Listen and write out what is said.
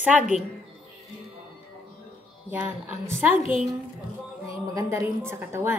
Saging. Yan, ang saging ay maganda rin sa katawan.